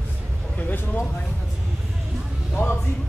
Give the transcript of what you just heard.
Okay, welche Nummer? 307.